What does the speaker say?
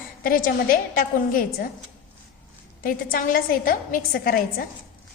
तर ह्याच्यामध्ये टाकून घ्यायचं. तर इथं चांगलं असं इथं मिक्स करायचं.